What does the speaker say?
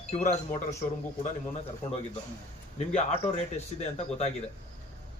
Yuvraj motor ಶೋರೂಮ್ಗೂ ಕೂಡ ನಿಮ್ಮನ್ನ ಕರ್ಕೊಂಡು ಹೋಗಿದ್ದು. ನಿಮ್ಗೆ ಆಟೋ ರೇಟ್ ಎಷ್ಟಿದೆ ಅಂತ ಗೊತ್ತಾಗಿದೆ.